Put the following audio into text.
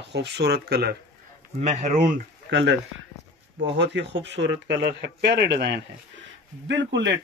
खूबसूरत colour, maroon colour, बहुत ही खूबसूरत कलर है, प्यारे डिज़ाइन है, बिल्कुल।